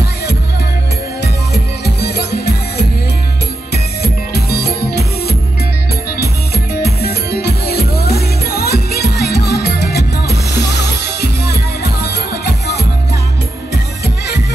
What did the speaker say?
(no speech)